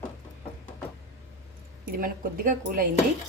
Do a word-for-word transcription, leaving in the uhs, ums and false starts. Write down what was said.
ఇది మనకు కొద్దిగా కూల్ అయింది.